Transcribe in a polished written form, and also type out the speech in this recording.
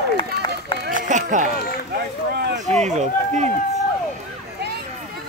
Nice run. Jeez, oh Pete.